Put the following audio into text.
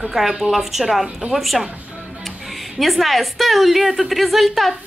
Какая была вчера. В общем, не знаю, стоил ли этот результат.